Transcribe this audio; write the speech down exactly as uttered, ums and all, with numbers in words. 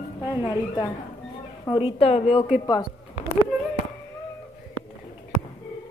Bueno, ahorita, ahorita veo qué pasa.